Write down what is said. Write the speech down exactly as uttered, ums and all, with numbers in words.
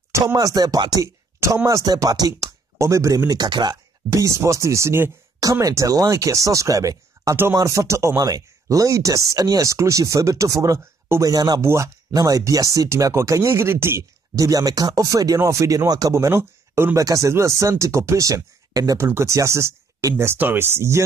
Thomas Partey, Thomas Partey, ɔmɛbrɛ mu ne kakra. B Sports T V so nie. Comment, like, subscribe. Atɔma fata ɔma me latest ɛne exclusive fa bɛtɔ fam no, wobɛnya no aboa na ma ebi ase tumi akɔ kanyɛ gidi ti de bi ameka ɔfa deɛ no afei deɛ no aka bom. Ɛno ɛno bɛka sɛ ɛsɛ Santi Corporation and the Pentecostiasis in the stories.